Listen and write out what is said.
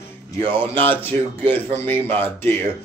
You're not too good for me, my dear.